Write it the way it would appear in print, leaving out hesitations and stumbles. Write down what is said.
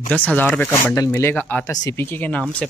10,000 रुपये का बंडल मिलेगा, आता CPK के नाम से।